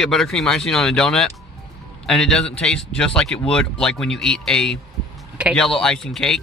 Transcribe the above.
Get buttercream icing on a donut, and it doesn't taste just like it would like when you eat a yellow icing cake.